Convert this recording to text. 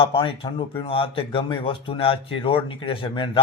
પાણી, ઠંડુ પીણું, આ તે ગમે વસ્તુને આજથી રોડ નીકળે છે મેન.